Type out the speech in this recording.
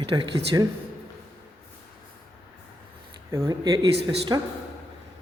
এটা কিচেন এবং এই স্পেসটা।